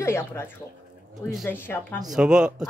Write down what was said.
Ya bura çok. O yüzden şey yapamıyorum. Sabah.